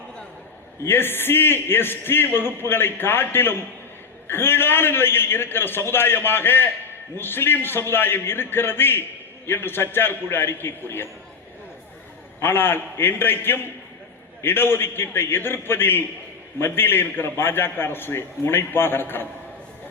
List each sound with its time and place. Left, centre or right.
0.9 s a man's voice: left
12.4 s a man's voice: left